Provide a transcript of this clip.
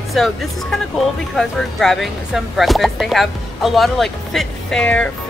So this is kind of cool because we're grabbing some breakfast. They have a lot of like fit fare.